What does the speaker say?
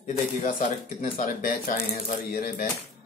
ये देखिएगा सर कितने सारे बैच आए हैं सर, ये रहे बैच।